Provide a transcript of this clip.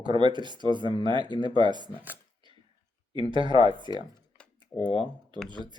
Покровительство земне і небесне. Інтеграція. О, тут же.